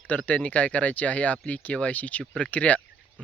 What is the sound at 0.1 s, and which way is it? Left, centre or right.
Speech, left.